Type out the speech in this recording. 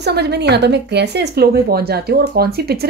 समझ में नहीं आता मैं कैसे इस फ्लो में पहुंच जाती हूँ और कौन सी पिक्चर।